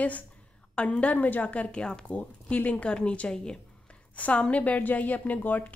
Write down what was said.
Under में जाकर के आपको हीलिंग करनी चाहिए। सामने बैठ जाइए अपने गॉड।